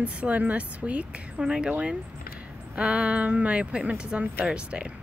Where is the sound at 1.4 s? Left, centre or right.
Centre.